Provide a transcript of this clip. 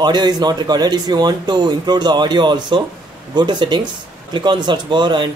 Audio is not recorded. If you want to include the audio also, go to settings, click on the search bar and